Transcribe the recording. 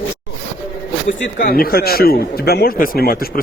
Опустіть камеру. Не хочу. Тебя можно снимать? Ты ж.